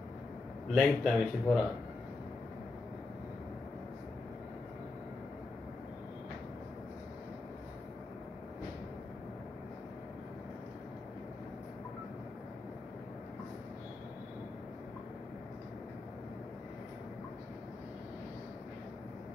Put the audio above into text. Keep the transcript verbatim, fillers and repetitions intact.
Length dimension for arc.